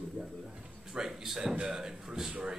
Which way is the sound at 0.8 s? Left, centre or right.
Centre.